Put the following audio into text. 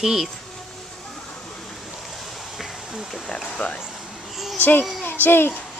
Teeth. Look at that butt. Shake, shake.